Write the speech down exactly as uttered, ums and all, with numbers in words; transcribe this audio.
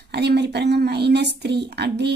அதே மாதிரி பாருங்கள், மைனஸ் த்ரீ அதே.